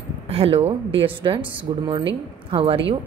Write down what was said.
Hello dear students, good morning. How are you?